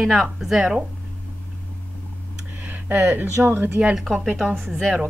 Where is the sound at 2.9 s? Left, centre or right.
Right.